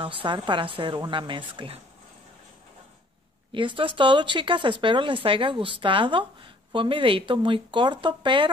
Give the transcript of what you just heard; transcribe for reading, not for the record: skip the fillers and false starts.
A usar para hacer una mezcla. Y esto es todo, chicas. Espero les haya gustado. Fue un videito muy corto, pero